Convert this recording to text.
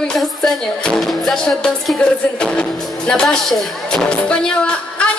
Na scenie. Zacznę od damskiego rodzynka. Na basie wspaniała Ania.